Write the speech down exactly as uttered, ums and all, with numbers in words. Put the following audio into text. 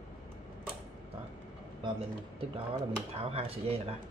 Đó. Và mình tiếp đó là mình tháo hai sợi dây này ra.